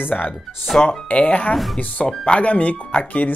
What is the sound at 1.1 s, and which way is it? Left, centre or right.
Speech, left.